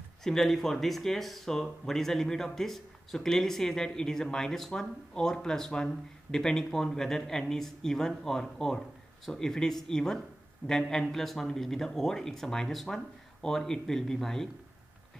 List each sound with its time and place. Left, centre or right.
0.2 s speech: centre